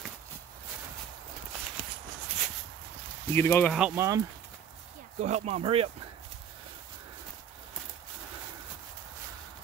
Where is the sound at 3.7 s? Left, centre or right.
Centre.